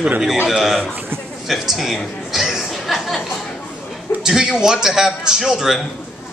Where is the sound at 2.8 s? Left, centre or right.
Centre.